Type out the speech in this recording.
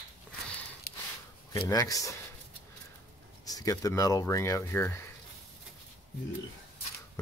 Okay, next is to get the metal ring out here.